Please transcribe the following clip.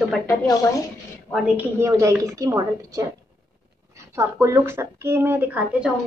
दुपट्टा दिया हुआ है। और देखिए ये हो जाएगी इसकी मॉडल पिक्चर। तो आपको लुक सबके मैं दिखाते जाऊँगी।